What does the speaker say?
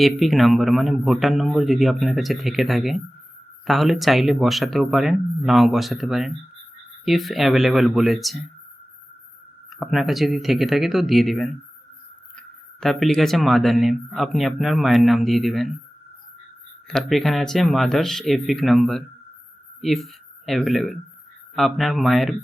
Epic number মানে voter নম্বর যদি আপনার কাছে থেকে থাকে, তাহলে চাইলে বসাতেও পারেন, নাও বসাতে পারেন। If available বলেছে, আপনার কাছে যদি থেকে থাকে তো দিয়ে দিবেন। তারপরে লেখা আছে মাদার নেম, আপনি আপনার মায়ের নাম দিয়ে দিবেন। তারপরে এখানে আছে mother's EPIC number if available, আপনার মায়ের।